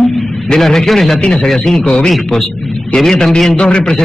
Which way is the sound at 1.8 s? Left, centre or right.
Centre.